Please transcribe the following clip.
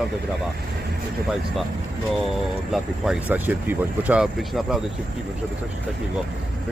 Naprawdę brawa, proszę Państwa, no dla tych Państwa cierpliwość, bo trzeba być naprawdę cierpliwym, żeby coś takiego.